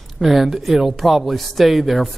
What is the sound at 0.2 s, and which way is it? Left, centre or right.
Speech, centre.